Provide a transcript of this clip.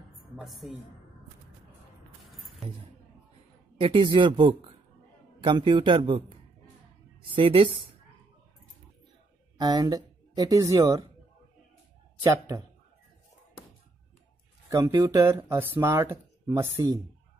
Machine. It is your book, computer book. See this? And it is your chapter, Computer, a Smart Machine.